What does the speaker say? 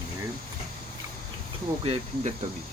네. 토복의 빈대떡이.